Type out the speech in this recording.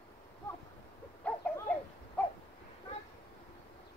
Hop.